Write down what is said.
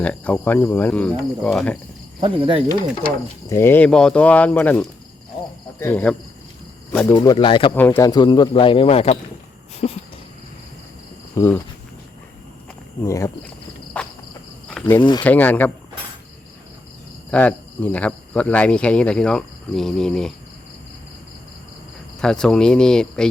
แหละเอาค้อนอยู่ประมาณก็ให้ ท่านนี่ก็ได้เยอะเนี่ยตอน เทบอตอนบ่นั่น เอาแต่ นี่ครับ มาดูลวดลายครับของอาจารย์ทุนลวดลายไม่มากครับ นี่ครับ เน้นใช้งานครับ ถ้านี่นะครับลวดลายมีแค่นี้แหละพี่น้อง นี่นี่นี่ถ้าทรงนี้นี่ไป